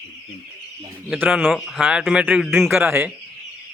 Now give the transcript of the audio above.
मित्रांनो, हा automatic drinker आहे.